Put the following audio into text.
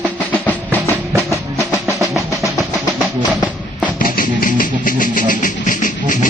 আজকের এই প্রতিযোগিতার।